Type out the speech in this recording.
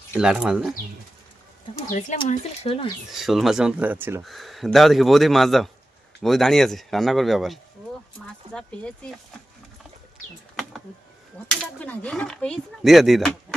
লাটা মাছ না? তখন ধরেছিলাম, মনে হচ্ছিল শোল মাছ। শোল মাছের মতো যাচ্ছিল। দাও দেখি বৌদি মাছ দাও, বৌদি দাঁড়িয়ে আছে, রান্না করবে আবার। ও মাছ যা পেয়েছি, অত লাগবে না, যেই না পেয়েছি না। দিয়ে দিয়ে দাও।